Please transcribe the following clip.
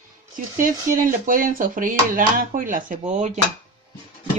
Si ustedes quieren le pueden sofreír el ajo y la cebolla.